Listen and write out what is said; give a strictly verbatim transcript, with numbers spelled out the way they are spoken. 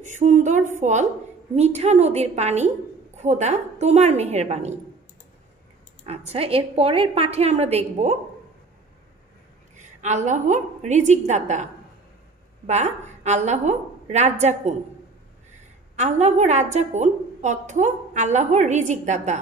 সুন্দর ফল, মিঠা নদীর পানি, খোদা তোমার মেহেরবানি। আচ্ছা, এর পরের পাঠে আমরা দেখব আল্লাহ রিজিকদাতা বা আল্লাহ রাজ্জাকুন। আল্লাহ রাজ্জাকুন অর্থ আল্লাহর রিজিকদাতা।